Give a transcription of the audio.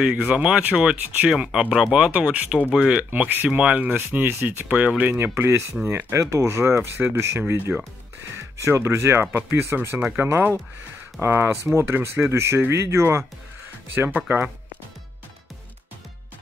Их замачивать, чем обрабатывать, чтобы максимально снизить появление плесени, это уже в следующем видео. Все, друзья, подписываемся на канал, смотрим следующее видео. Всем пока!